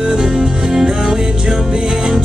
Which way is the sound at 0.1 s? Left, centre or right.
Right.